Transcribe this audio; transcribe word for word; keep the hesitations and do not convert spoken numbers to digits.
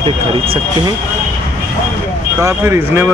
खरीद सकते हैं, काफ़ी रीजनेबल।